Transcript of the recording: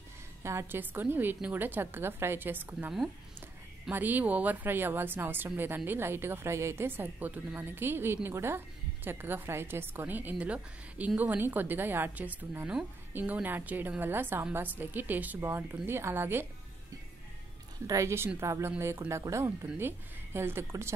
Add చేసుకొని వీటిని కూడా చక్కగా ఫ్రై చేసుకుందాము. మరీ ఓవర్ ఫ్రై అవ్వాల్సిన అవసరం లేదండి, లైట్గా ఫ్రై అయితే సరిపోతుంది మనకి. వీటిని కూడా చక్కగా ఫ్రై చేసుకొని ఇందులో ఇంగువని కొద్దిగా యాడ్ చేస్తున్నాను. ఇంగువని యాడ్ చేయడం వల్ల సాంబార్స్లోకి టేస్ట్ బాగుంటుంది, అలాగే డైజెషన్ ప్రాబ్లం లేకుండా కూడా ఉంటుంది, హెల్త్కి కూడా.